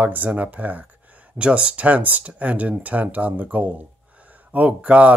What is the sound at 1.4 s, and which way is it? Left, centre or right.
Speech, right.